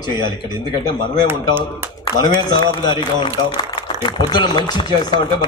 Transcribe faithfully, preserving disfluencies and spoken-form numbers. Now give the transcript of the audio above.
చేయాలి ఇక్కడ. ఎందుకంటే మనమే ఉంటాం, మనమే జవాబుదారీగా ఉంటాం. రేపు పొద్దున మంచి చేస్తామంటే.